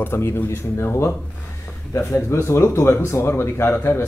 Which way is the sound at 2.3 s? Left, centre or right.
Left.